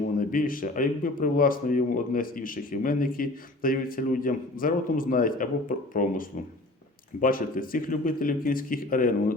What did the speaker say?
Не більше, а якби привласнив йому одне з інших імен, які даються людям, за ротом знають або промислом. Бачите, цих любителів кінських арен.